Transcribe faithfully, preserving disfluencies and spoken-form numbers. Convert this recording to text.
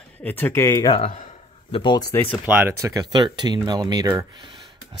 It took a, uh, the bolts they supplied, it took a thirteen millimeter